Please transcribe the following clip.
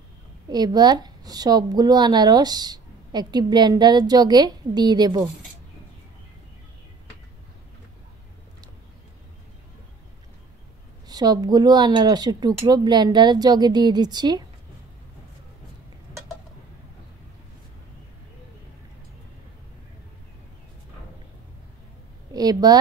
এবার সবগুলো আনারস একটি ব্লেন্ডারের জগে দিয়ে দেব। সবগুলো আনারসের টুকরো ব্লেন্ডারের জগে দিয়ে দিচ্ছি। এবার।